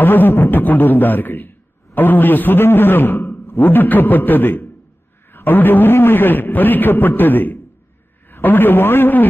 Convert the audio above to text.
அவதிப்பட்டுக் கொண்டிருந்தார்கள். அவருடைய சுதந்திரம் ஒடுக்கப்பட்டது, அவருடைய உரிமைகள் பறிக்கப்பட்டது, அவருடைய வாழ்வு.